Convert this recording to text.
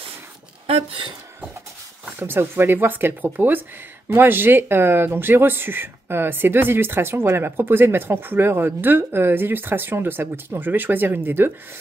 Hop. Comme ça, vous pouvez aller voir ce qu'elle propose. Moi, j'ai reçu ces deux illustrations. Voilà, elle m'a proposé de mettre en couleur deux illustrations de sa boutique. Donc, je vais choisir une des deux.